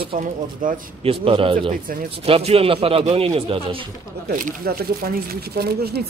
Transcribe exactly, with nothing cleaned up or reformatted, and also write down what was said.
Panu oddać Jest paragon. różnicę w tej cenie, co pan Sprawdziłem na paragonie, nie zgadza się. Okej, i dlatego pani zwróci panu różnicę.